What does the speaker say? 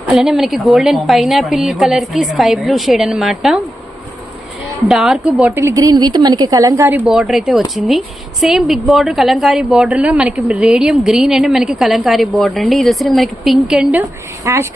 అలానే మనకి golden pineapple colour కి sky blue shade అనమాట. Dark bottle green with మనకి కలంకారీ బార్డర్ అయితే వచ్చింది. Same big border Kalamkari border లో మనకి radium green and మనకి కలంకారీ బార్డర్ అండి. ఇది వచ్చి మనకి pink and ash.